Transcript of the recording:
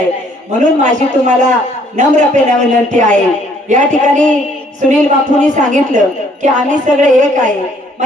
म्हणून माझी तुम्हाला नम्रपणे विनंती आहे. या ठिकाणी सुनील बापूंनी सांगितलं की आम्ही सगळे एक आहे.